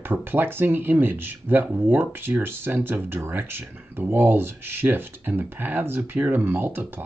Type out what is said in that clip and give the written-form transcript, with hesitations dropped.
Perplexing image that warps your sense of direction. The walls shift and the paths appear to multiply.